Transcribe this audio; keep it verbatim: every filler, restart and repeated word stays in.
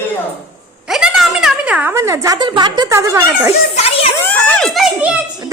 এই না না, আমি না, আমি না, আমার না, যাদের বার্থডে তাদের বাগাতে হয়। দাঁড়িয়ে আছে, সবাইকে তো দিয়েছি।